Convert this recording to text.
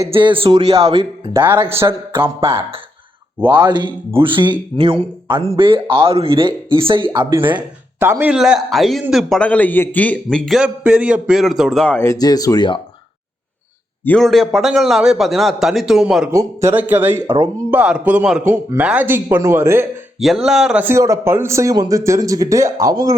J சூர்யாவின் direction comeback. Vaali, குஷி, new, அன்பே ஆருயிரே, இசை அப்படின்னு தமிழில் 5 படங்களை இயக்கி மிகப்பெரிய பேர் எடுத்தவர் தான் எஸ்.ஜே. சூர்யா. இவருடைய படங்கள்னாவே பார்த்தீங்கன்னா தனித்துவமாக இருக்கும், திரைக்கதை ரொம்ப அற்புதமாக இருக்கும், மேஜிக் பண்ணுவார். எல்லா ரசிகரோட பல்சையும் வந்து தெரிஞ்சுக்கிட்டு அவங்க.